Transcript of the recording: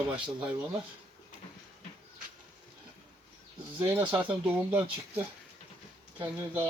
Başladı hayvanlar. Zeyna zaten doğumdan çıktı. Kendini daha